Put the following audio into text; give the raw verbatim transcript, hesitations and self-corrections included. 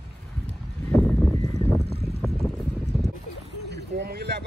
Keep the form on your lap.